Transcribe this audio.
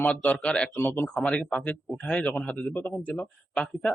আমার দরকার একটা নতুন খামারে পাখি উঠায় যখন হাতে দেবো তখন যেন পাখিটা।